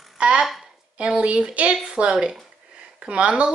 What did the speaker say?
Up and leave it floating. Come on the